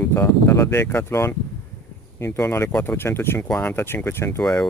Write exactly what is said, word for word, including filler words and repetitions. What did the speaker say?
Dalla Decathlon intorno alle quattrocentocinquanta cinquecento euro.